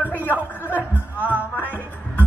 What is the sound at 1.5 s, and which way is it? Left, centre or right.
Music, left.